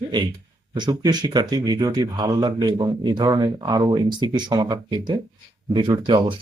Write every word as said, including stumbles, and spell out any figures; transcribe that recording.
Eight. তো সুপ্রিয় শিক্ষার্থী, ভিডিওটি ভালো লাগলে এবং এই ধরনের আরও এমসিকিউ সমাধান পেতে ভিডিওটিতে অবশ্যই।